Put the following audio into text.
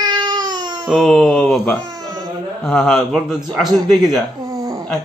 ও বাবা, হ্যাঁ হ্যাঁ, আসে দেখে যা।